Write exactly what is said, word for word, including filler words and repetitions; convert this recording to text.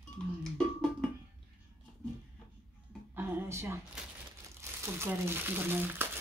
Hmm. Ano na siya? Pagkari, gamay.